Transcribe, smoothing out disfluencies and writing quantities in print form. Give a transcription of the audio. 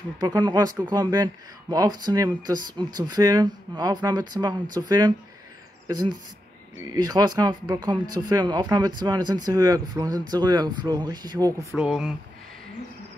Balkon rausgekommen bin, um aufzunehmen und das, um zu filmen, um Aufnahme zu machen, um zu filmen. Ich rauskam auf den Balkon, um zu filmen, um Aufnahme zu machen, da sind sie höher geflogen, sind sie höher geflogen, richtig hoch geflogen.